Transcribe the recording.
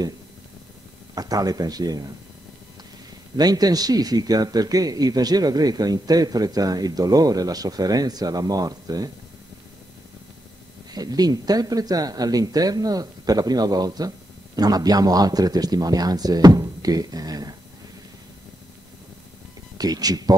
A tale pensiero. La intensifica perché il pensiero greco interpreta il dolore, la sofferenza, la morte, li interpreta all'interno, per la prima volta, non abbiamo altre testimonianze che ci